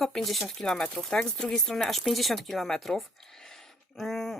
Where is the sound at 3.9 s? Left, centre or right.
Centre.